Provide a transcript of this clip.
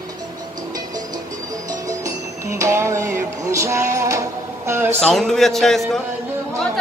Sound भी अच्छा है इसका।